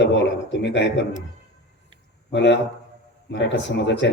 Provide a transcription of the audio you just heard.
दबाव लागला. तुम्ही काय पण म्हणा, मला मराठा समाजाच्या.